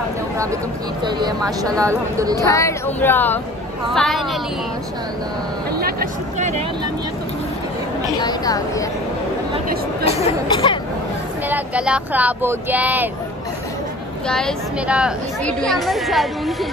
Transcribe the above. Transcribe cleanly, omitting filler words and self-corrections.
हमने उम्रा भी कंप्लीट कर लिया माशाल्लाह, अल्हम्दुलिल्लाह। थर्ड उम्रा फाइनली माशाल्लाह। अल्लाह का शुक्र है, अल्लाह मियां कबूल करे। लाइट आ गई है, अल्लाह का शुक्र है। मेरा गला खराब हो गया है गाइस। मेरा।